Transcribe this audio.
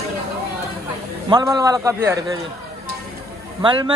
मलमलवाला coffee अरे baby, मलमल।